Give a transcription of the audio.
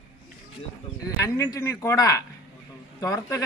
అన్నింటినీ కూడా త్వరగా.